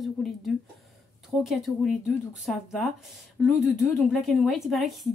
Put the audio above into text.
Euros les deux. 3 ou 4 euros les deux, donc ça va. Lot de 2, donc black and white. Il paraît qu'il